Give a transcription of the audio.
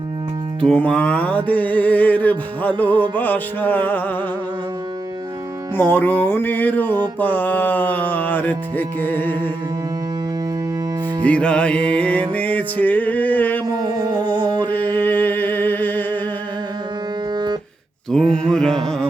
তোমাদের ভালোবাসা মরণের পার থেকে ফিরায় এনেছে মোরে। তোমরা।